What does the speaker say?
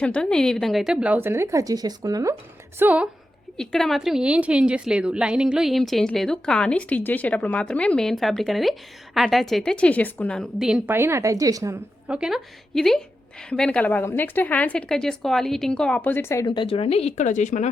నేను ఈ విధంగా అయితే బ్లౌజ్ అనేది కట్ చేసేసుకున్నాను. సో ఇక్కడ మాత్రం ఏం చేంజెస్ లేదు, లైనింగ్లో ఏం చేంజ్ లేదు, కానీ స్టిచ్ చేసేటప్పుడు మాత్రమే మెయిన్ ఫ్యాబ్రిక్ అనేది అటాచ్ అయితే చేసేసుకున్నాను, దీనిపైన అటాచ్ చేసినాను. ఓకేనా? ఇది వెనకాల భాగం. Next hand set cut చేసుకోవాలి. ఇటు ఇంకో ఆపోజిట్ సైడ్ ఉంటుంది చూడండి, ఇక్కడ వచ్చేసి మనం